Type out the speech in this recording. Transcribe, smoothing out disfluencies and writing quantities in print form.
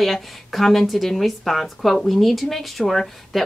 Commented in response, quote, "We need to make sure that